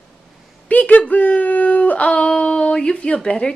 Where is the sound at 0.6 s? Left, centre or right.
Left.